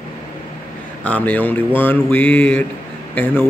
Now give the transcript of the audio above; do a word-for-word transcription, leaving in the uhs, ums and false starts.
I'm the only one weird and